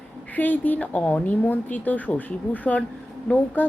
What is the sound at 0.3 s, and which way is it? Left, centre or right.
A woman's voice, left.